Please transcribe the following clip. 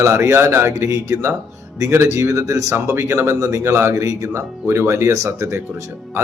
അറിയാൻ ആഗ്രഹിക്കുന്ന, നിങ്ങളുടെ ജീവിതത്തിൽ സംഭവിക്കണമെന്ന് നിങ്ങൾ ആഗ്രഹിക്കുന്ന ഒരു വലിയ സത്യത്തെക്കുറിച്ച്.